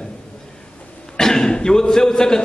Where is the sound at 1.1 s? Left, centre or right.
Centre.